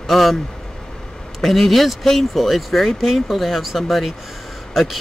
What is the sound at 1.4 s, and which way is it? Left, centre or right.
Speech, centre.